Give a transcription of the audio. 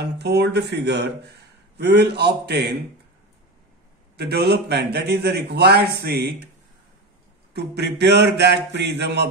Unfold the figure, we will obtain the development, that is the required sheet to prepare that prism of.